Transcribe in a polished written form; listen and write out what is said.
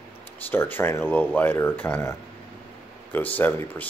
Start training a little lighter, kind of go 70%